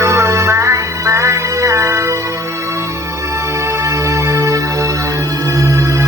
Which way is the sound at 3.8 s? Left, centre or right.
Right.